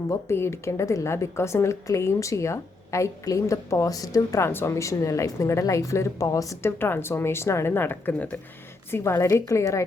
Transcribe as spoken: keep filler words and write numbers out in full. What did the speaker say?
പേടിക്കേണ്ടതില്ല, because നിങ്ങൾ claim ചെയ്യുക, "I claim the positive transformation in life." നിങ്ങളുടെ ലൈഫിലൊരു പോസിറ്റീവ് ട്രാൻസ്ഫോർമേഷനാണ് നടക്കുന്നത്. സി, വളരെ ക്ലിയർ ആയിട്ട്.